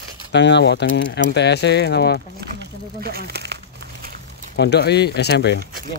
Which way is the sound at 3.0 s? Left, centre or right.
Right.